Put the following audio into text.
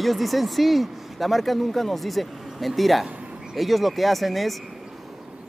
Ellos dicen, sí, la marca nunca nos dice. Mentira. Ellos lo que hacen es